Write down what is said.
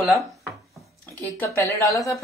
बोला कि एक कप पहले डाला था।